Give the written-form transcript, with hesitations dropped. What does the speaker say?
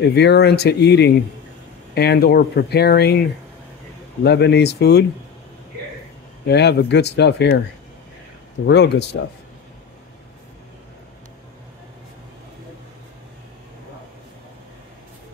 If you're into eating and or preparing Lebanese food, they have the good stuff here. The real good stuff.